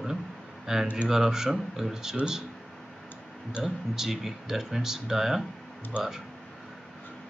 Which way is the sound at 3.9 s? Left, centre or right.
Centre.